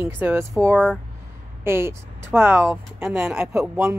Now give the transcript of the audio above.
So it was 4, 8, 12, and then I put one